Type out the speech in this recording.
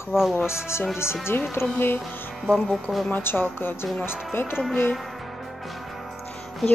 Волос 79 рублей, бамбуковая мочалка 95 рублей.